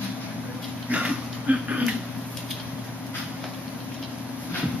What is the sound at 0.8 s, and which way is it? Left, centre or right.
Dog, right.